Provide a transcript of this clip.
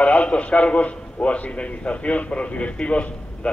Altos cargos ou as indemnizacións para os directivos.